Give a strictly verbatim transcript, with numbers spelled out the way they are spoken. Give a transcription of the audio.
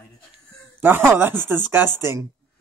No, that's disgusting.